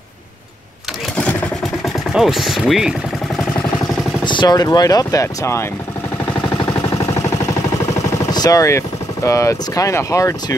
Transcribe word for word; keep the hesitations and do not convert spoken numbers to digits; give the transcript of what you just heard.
Oh, sweet. It started right up that time. Sorry if uh, it's kind of hard to